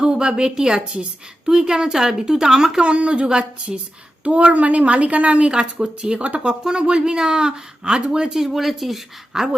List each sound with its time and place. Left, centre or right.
0.0 s speech: right
2.8 s speech: right
3.2 s speech: centre
4.2 s a woman's voice: right
5.5 s speech: right
6.5 s speech: centre